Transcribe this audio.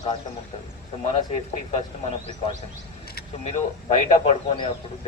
అవకాశం ఉంటుంది. సో మన సేఫ్టీ ఫస్ట్, మన ప్రికాషన్స్. సో మీరు బయట పడుకునేటప్పుడు.